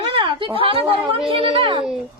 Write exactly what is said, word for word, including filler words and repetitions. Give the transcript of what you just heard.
কখন হবে?